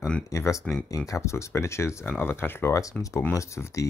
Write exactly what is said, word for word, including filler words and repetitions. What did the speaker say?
investing in capital expenditures and other cash flow items, but most of the